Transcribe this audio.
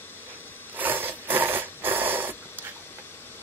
(no speech)